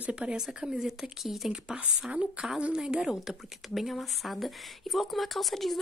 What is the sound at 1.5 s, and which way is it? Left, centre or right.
A woman's voice, centre.